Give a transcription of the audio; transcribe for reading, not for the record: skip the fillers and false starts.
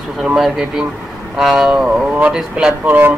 Social marketing, what is platform.